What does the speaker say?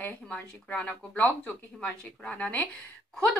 है हिमांशी खुराना को ब्लॉक, जो कि हिमांशी खुराना ने खुद।